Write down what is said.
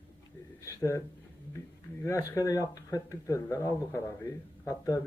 İşte birkaç kere yaptık ettik dediler. Aldık arabayı. Hatta.